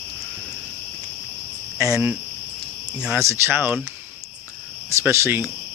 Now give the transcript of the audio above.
And, you know, as a child, especially